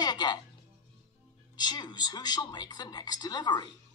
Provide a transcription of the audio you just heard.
Again. Choose who shall make the next delivery.